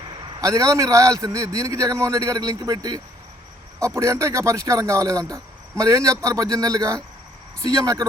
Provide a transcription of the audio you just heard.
అది కదా మీరు రాయాల్సింది. దీనికి జగన్మోహన్ రెడ్డి గారికి లింక్ పెట్టి అప్పుడు ఏంటంటే ఇంకా పరిష్కారం కావాలేదంట. మరి ఏం చేస్తున్నారు 18 నెలలుగా? సీఎం ఎక్కడ?